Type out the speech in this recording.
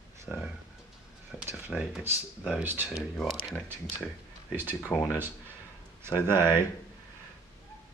So effectively it's those two you are connecting to, these two corners. So they